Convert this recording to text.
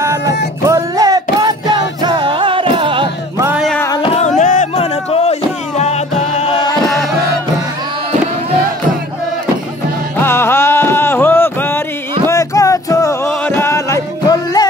कसले पत्याउँछ र माया लाउने मनको इरादा। आहा हो गरिबको छोरालाई कसले।